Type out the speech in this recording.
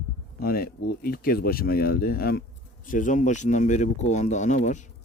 Hani bu ilk kez başıma geldi. Hem sezon başından beri bu kovanda ana var.